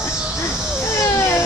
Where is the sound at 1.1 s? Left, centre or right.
Left.